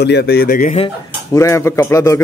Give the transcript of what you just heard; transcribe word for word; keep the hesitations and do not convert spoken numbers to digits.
लिया था, ये देखे पूरा यहाँ पे कपड़ा धो के।